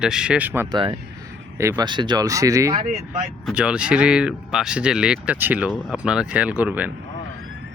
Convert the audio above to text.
এটা শেষ মাথায় এই পাশে জলসিঁড়ি, জলসিঁড়ির পাশে যে লেকটা ছিল আপনারা খেয়াল করবেন।